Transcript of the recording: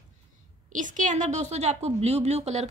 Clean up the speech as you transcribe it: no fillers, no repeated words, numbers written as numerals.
इसके अंदर दोस्तों जो आपको blue blue colour